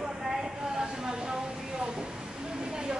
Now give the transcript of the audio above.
来一个。